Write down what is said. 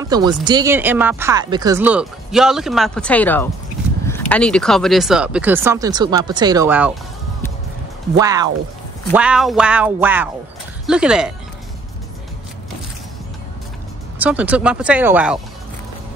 Something was digging in my pot because look, y'all, look at my potato. I need to cover this up because something took my potato out. Wow. Wow, wow, wow. Look at that. Something took my potato out.